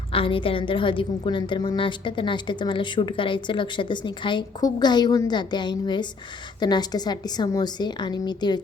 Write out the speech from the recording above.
आणि त्यानंतर हळदी कुंकूनंतर मग नाश्ता. तर नाश्त्याचं मला शूट करायचं लक्षातच नाही, खूप घाई होऊन जाते ऐन वेळेस. तर नाश्त्यासाठी समोसे आणि मी तीळ.